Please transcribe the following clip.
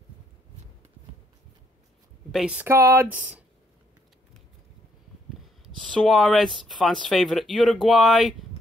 Base cards. Suarez, fans' favorite Uruguay.